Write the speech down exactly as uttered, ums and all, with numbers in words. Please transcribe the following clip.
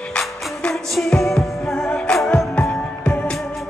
그댄 지나갔는데.